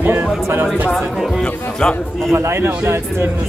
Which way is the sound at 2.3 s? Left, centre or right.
Right.